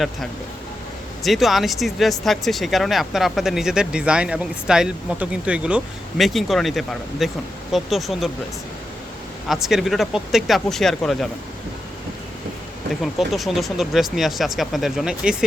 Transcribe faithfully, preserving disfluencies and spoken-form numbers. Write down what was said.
থাকবে। যেহেতু unstitch dress থাকছে, সে কারণে আপনারা আপনাদের নিজেদের ডিজাইন এবং স্টাইল মতো কিন্তু এগুলো মেকিং করে নিতে পারবেন। দেখুন কত সুন্দর ড্রেস। আজকের ভিডিওটা প্রত্যেকটা আপু শেয়ার করা যাবেন। দেখুন কত সুন্দর সুন্দর ড্রেস নিয়ে আসছে আজকে আপনাদের জন্য। এই।